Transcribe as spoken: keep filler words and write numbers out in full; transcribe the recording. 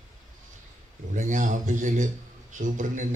ഇവിടെ ഞാൻ ഓഫീസിൽ സൂപ്രണ്ടിന്റെ.